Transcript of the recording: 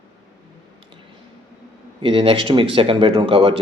ఇది నెక్స్ట్ మీకు second bedroom cover.